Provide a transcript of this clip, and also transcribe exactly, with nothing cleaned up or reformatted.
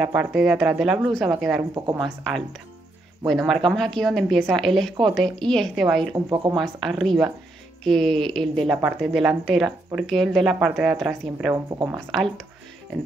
La parte de atrás de la blusa va a quedar un poco más alta. Bueno, marcamos aquí donde empieza el escote y este va a ir un poco más arriba que el de la parte delantera, porque el de la parte de atrás siempre va un poco más alto.